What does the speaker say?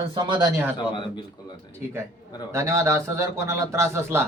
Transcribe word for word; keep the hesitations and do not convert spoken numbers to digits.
समाधानी आहात वापरून. समाधान बिलकुल आता. ठीक आहे. बरोबर. धन्यवाद. असं जर कोणाला त्रास असला.